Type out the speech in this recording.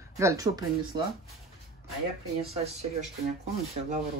Галь, что принесла? А я принесла с Сережкиной комнаты лавру.